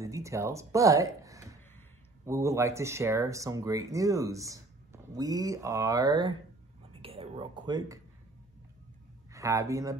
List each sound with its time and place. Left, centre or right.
0.0 s speech: centre
6.9 s whispering: right
9.3 s a man's voice: centre